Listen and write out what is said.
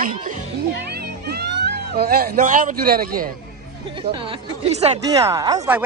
Don't ever do that again. He said Dion. I was like,